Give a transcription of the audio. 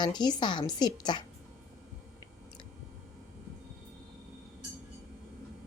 ที่ 30จ้ะ